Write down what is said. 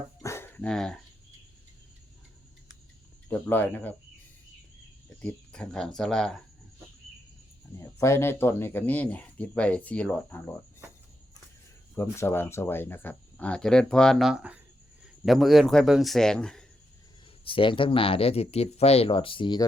นะ เรียบร้อยนะครับ ติดข้างๆ ศาลา อันนี้ไฟในต้นนี่ก็มีนี่ ติดไว้สี่หลอดห้าหลอด ความสว่างไสวนะครับ เจริญพรเนาะ เดี๋ยวมื้ออื่นค่อยเบิ่งแสง แสงทางหน้า เดี๋ยวสิติดไฟหลอดสีตัว